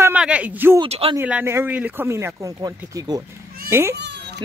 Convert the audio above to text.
I get huge onion and they really come in here come take it go. Eh?